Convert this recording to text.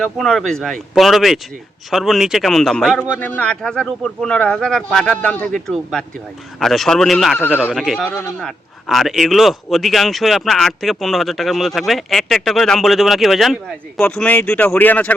15 piece ভাই। 15 piece. জি। সর্বনিচে কেমন দাম ভাই? সর্বনিম্ন 8,000, উপর 15,000, আর পাটার দাম থেকে একটু বাড়তি হয়। আচ্ছা, সর্বনিম্ন 8,000 হবে নাকি? সর্বনিম্ন 8। আর এগুলো অধিকাংশই আপনার 8 থেকে 15,000 টাকার মধ্যে থাকবে। একটা একটা করে দাম বলে দেবো নাকি ভাইজান? জি ভাই, জি। প্রথমেই দুইটা হরিয়ানা ছাগল।